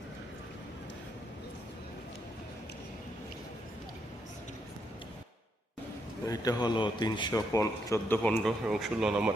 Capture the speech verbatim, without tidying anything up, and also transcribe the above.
এইটা হলো তিনশো চোদ্দো, পনেরো এবং ষোলো নম্বর।